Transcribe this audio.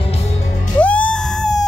(no speech)